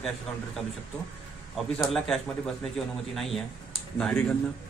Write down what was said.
Cash counter चालू शकतो. ऑफिसरला कॅशमध्ये बसण्याची अनुमती नाही आहे. नागरिकांना.